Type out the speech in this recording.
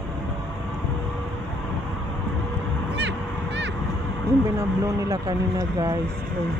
Yung binablow nila kanina, guys. Oh.